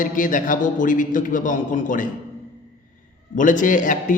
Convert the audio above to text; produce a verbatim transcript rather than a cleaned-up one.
কে দেখাবো পরিবৃত্ত কীভাবে অঙ্কন করে। বলেছে একটি।